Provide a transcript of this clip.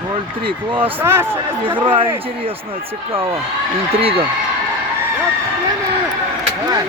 0-3 класс. Игра интересная, цікава. Интрига.